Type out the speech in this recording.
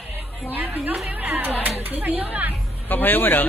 Có phiếu mới được.